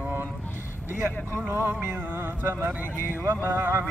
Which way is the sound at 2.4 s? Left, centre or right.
Right.